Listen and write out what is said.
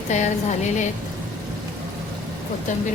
तयार झालेले आहेत. कोथिंबीर.